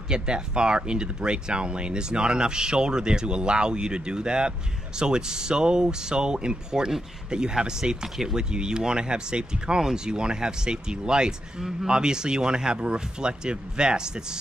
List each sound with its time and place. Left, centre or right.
0.1 s speech: right